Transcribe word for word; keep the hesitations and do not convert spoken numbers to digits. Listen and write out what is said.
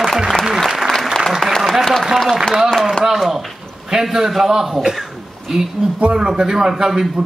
Permitir, porque en Roquetas somos ciudadanos honrados, gente de trabajo y un pueblo que tiene un alcalde imputado.